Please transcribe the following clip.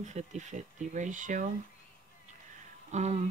50-50 ratio.